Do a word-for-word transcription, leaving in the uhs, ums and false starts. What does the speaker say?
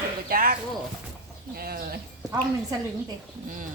บ่จัก เออ ทองหนึ่งสลึงติ อืม